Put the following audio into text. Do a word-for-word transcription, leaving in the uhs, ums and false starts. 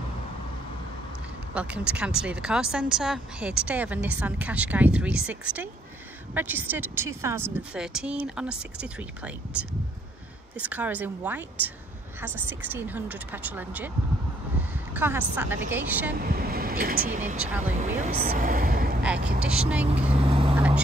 Welcome to Cantilever Car Centre. Here today I have a Nissan Qashqai three sixty, registered two thousand thirteen on a sixty-three plate. This car is in white, has a sixteen hundred petrol engine. Car has sat navigation, eighteen inch alloy wheels, air conditioning, electric